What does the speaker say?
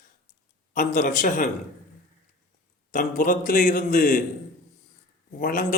அந்த இரட்சகன் தன் புறத்திலே இருந்து வழங்க.